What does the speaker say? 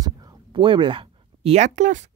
Puebla y Atlas.